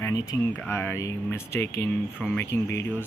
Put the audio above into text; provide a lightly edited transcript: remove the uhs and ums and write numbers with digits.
Anything I mistake in from making videos.